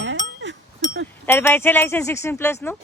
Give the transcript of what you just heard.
તારી પાસે છે લાયસન્સ 16+નું?